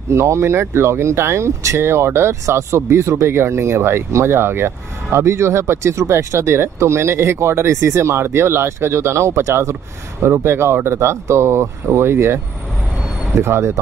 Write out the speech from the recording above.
9 minute login time, 6 order, 720 रुपये की earning है भाई, मज़ा आ गया। अभी जो है 25 रुपये एक्स्ट्रा दे रहे हैं, तो मैंने एक ऑर्डर इसी से मार दिया। लास्ट का जो था ना वो 50 रुपये का ऑर्डर था, तो वही दिया है, दिखा देता हूँ।